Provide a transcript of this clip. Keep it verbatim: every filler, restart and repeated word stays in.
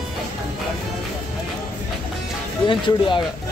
ಏನ್ ಚೂಡಿ ಆಗ.